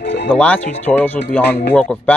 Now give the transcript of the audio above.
The last two tutorials will be on World